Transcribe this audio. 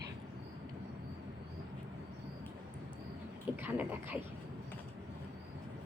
এখানে দেখাই।